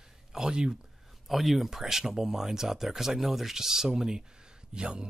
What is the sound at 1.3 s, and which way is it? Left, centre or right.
A man's voice, centre.